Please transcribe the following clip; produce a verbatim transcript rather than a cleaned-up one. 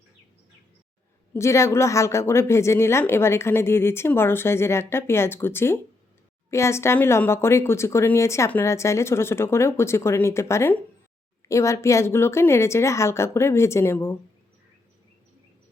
জিরাগুলো হালকা করে ভেজে নিলাম। এবার এখানে দিয়ে দিচ্ছি বড় সাইজের একটা পেঁয়াজ কুচি। পেঁয়াজটা আমি লম্বা করে কুচি করে নিয়েছি, আপনারা চাইলে ছোট ছোট করেও কুচি করে নিতে পারেন। এবার পেঁয়াজগুলোকে নেড়েচেড়ে হালকা করে ভেজে নেব।